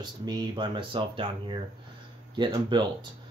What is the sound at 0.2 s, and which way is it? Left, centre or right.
Speech, centre.